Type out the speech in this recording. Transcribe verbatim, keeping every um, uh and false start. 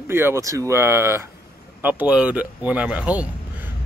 Be able to uh, upload when I'm at home.